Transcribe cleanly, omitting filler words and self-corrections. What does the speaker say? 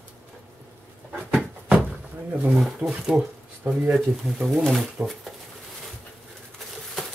А я думаю, кто что с Тольятти, это вон оно что.